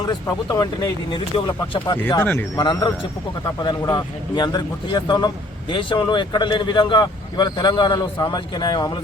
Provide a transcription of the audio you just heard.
కాంగ్రెస్ ప్రభుత్వం అంటేనే ఇది నిరుద్యోగుల పక్షపాతిగా మనందరం చెప్పుకోక తప్పదని కూడా మీ అందరికి గుర్తు చేస్తా ఉన్నాం. దేశంలో ఎక్కడ లేని విధంగా ఇవాళ తెలంగాణలో సామాజిక న్యాయం అమలు.